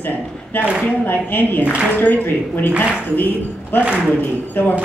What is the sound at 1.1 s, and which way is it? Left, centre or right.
A woman's voice, left.